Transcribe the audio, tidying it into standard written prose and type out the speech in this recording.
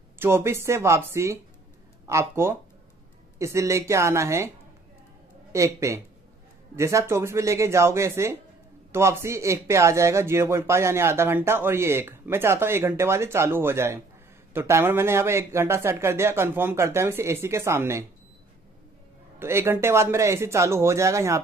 24 से वापसी आपको इसे लेके आना है 1 पे। जैसे आप 24 पे लेके जाओगे ऐसे तो वापसी 1 पे आ जाएगा, 0.5 यानी आधा घंटा, और ये 1। मैं चाहता हूँ 1 घंटे बाद ये चालू हो जाए, तो टाइमर मैंने यहाँ पे 1 घंटा सेट कर दिया। कंफर्म करते हैं इसे एसी के सामने, तो 1 घंटे बाद मेरा एसी चालू हो जाएगा। यहाँ।